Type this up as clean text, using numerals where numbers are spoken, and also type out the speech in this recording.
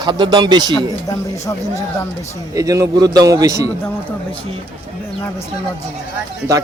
খাদ্যের দাম বেশি, খাদ্যের দাম বেশি, সব জিনিসের দাম বেশি, এই জন্য গরুর দামও বেশি। গরুর দামও তো বেশি, না বেচলে লজ্জা।